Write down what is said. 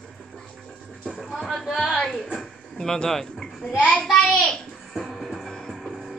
Mama, daj. Ma daj. Prestani!